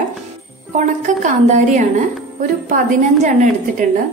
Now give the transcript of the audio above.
ഉണക്ക കാന്താരിയാണ്, ഒരു 15 എണ്ണം എടുത്തിട്ടുണ്ട്.